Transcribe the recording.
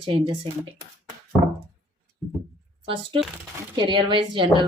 Changes ఏంటి? First career wise general.